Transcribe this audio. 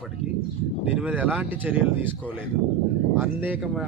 దీని మీద ఎలాంటి చర్యలు తీసుకోలేదు. అనేక.